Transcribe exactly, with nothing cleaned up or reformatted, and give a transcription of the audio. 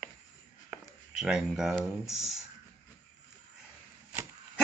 Triangles.